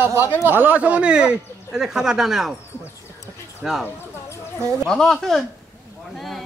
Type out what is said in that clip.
ভালো আছো মনি? এই যে খাবারটা নাও, নাও। ভালো আছেন?